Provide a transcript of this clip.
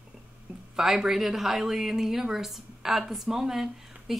vibrated highly in the universe at this moment. We